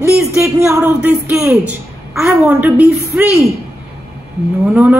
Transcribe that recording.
Please take me out of this cage. I want to be free. No, no, no.